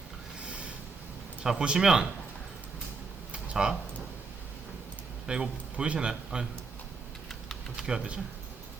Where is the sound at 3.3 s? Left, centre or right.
Right.